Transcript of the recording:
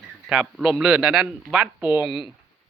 ครับร่มรื่นอันนั้นวัดโป่ง